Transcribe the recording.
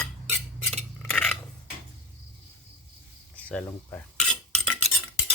ใส่ลงไป